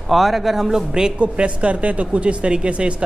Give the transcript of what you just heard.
और अगर हम लोग ब्रेक को प्रेस करते हैं तो कुछ इस तरीके से इसका।